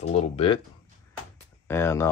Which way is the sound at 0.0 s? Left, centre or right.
Left.